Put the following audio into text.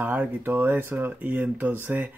Dark y todo eso. Y entonces.